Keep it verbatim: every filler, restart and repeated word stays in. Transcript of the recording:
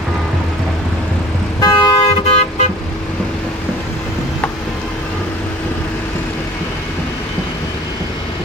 (no speech)